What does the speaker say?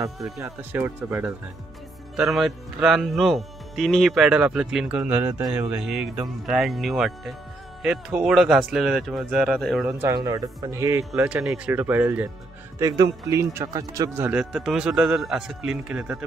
साफ केलं की आता शेवटचं पॅडल राहील. तर मित्रांनो, तिन्ही पॅडल आपलं क्लीन करून झालं. तर हे बघा, हे एकदम ब्रँड न्यू वाटतंय. हे थोडं घासलेलं आहे, त्याच्यामुळे जरा आता एवढं चांगलं नाही वाटत, पण हे क्लच आणि एक्सिलेटर पॅडल जे आहेत ना, ते एकदम क्लीन चकाचक झाले आहेत. तर तुम्ही सुद्धा जर असं क्लीन केलं तर ते.